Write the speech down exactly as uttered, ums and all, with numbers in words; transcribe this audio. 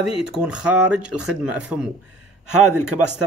هذه تكون خارج الخدمة، افهموا هذه ال capacitor.